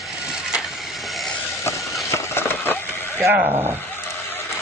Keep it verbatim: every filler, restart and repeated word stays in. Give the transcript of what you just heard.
Ah.